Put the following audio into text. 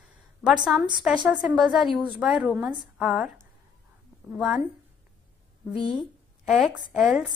But some special symbols are used by Romans R, 1, V, X, L,